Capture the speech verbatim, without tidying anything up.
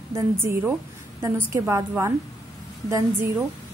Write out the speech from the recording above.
Then zero, then उसके बाद one, then zero.